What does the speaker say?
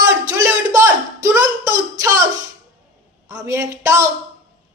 জ্বলে উঠবার দুরন্ত উচ্ছ্বাস। আমি একটা।